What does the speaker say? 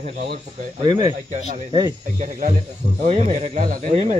El favor, porque Oíme. hay que arreglarle. Oíme. Hay que arreglarla adentro. Oíme.